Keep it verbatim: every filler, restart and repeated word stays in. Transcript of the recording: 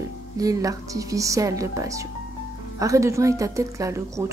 L'île artificielle de Pasio. Arrête de tourner avec ta tête là, le gros.